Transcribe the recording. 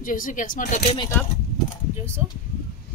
Josu gasma dabbe makeup. Josu.